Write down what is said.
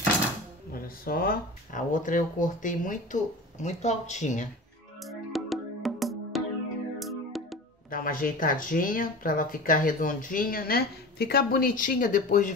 Olha só, a outra eu cortei muito, muito altinha. Dá uma ajeitadinha pra ela ficar redondinha, né? Ficar bonitinha depois de